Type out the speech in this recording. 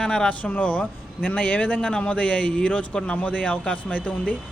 రాష్ట్రంలో నిన్న ఏ విధంగా నమోదయ్యాయి, ఈ రోజు కూడా నమోదయ్యే అవకాశం అయితే ఉంది.